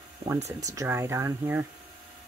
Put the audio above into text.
Once it's dried on here.